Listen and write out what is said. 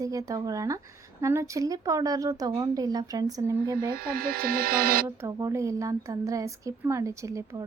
ತೊಗೊಳ್ಳೋಣ. ನಾನು chilli powder ತೊಗೊಂಡಿಲ್ಲ friends. ನಿಮಗೆ ಬೇಕಾದರೆ ಚಿಲ್ಲಿ ಪೌಡರು ತೊಗೊಳ್ಳಿ, ಇಲ್ಲ ಅಂತಂದರೆ ಸ್ಕಿಪ್ ಮಾಡಿ ಚಿಲ್ಲಿ ಪೌಡರ್.